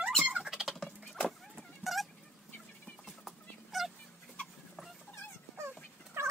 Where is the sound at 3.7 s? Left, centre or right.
Centre.